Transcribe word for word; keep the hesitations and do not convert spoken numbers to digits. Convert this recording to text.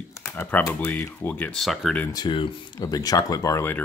I probably will get suckered into a big chocolate bar later.